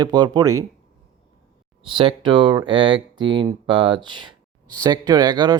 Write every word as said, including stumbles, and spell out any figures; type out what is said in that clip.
পরপরই সেক্টর এক, তিন, পাঁচ, সেক্টর এগারো।